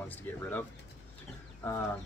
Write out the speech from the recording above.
Ones to get rid of.